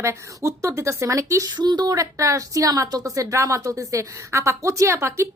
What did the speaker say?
উত্তর দিতেছে। মানে কি সুন্দর একটা সিনেমা চলতেছে, ড্রামা চলতেছে। আপা কচি আপা।